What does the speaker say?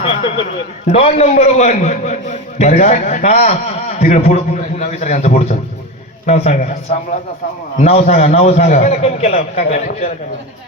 Don number 1. बरं का? हा. तिकडे पुढं नाव विचार यांचं पुढचं. नाव सांगा. नाव सांगा, नाव सांगा. कमी केला काका.